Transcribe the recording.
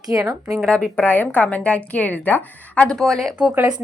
ചെയ്യണം, നിങ്ങളുടെ അഭിപ്രായം കമന്റാക്കി എഴുതുക. അതുപോലെ പൂക്കളെ.